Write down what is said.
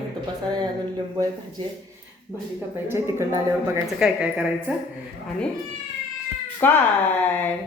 तो पसारा आहे, अजून लिंबू आहे, भाजी आहे, भाजी कापायची आहे. तिकडं आल्यावर बघायचं काय काय करायचं आणि काय.